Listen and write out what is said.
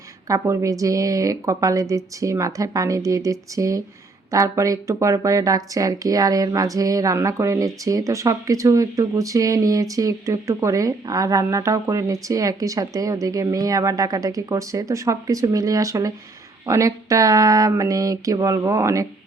কাপড় ভিজিয়ে কপালে দিচ্ছি, মাথায় পানি দিয়ে দিচ্ছি। তারপরে একটু পরে পরে ডাকছে আর কি। আর এর মাঝে রান্না করে নিচ্ছি। তো সব কিছু একটু গুছিয়ে নিয়েছি একটু একটু করে, আর রান্নাটাও করে নিচ্ছি একই সাথে। ওদিকে মেয়ে আবার ডাকাডাকি করছে। তো সব কিছু মিলিয়ে আসলে অনেকটা মানে কি বলবো, অনেক।